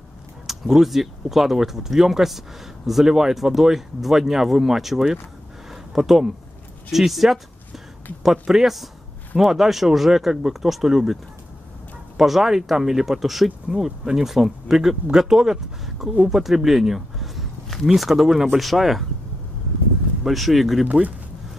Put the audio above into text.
Грузди укладывают вот в емкость, заливают водой, 2 дня вымачивают. Потом чистят под пресс. Ну а дальше уже как бы кто что любит. Пожарить там или потушить, ну, одним словом, готовят к употреблению. Миска довольно большая, большие грибы.